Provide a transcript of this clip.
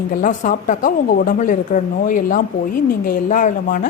நீங்கள்லாம் சாப்பிட்டாக்கா உங்கள் உடம்புல இருக்கிற நோயெல்லாம் போய் நீங்கள் எல்லா விதமான